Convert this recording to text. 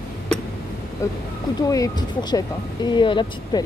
Couteau et petite fourchette, hein, et la petite pelle.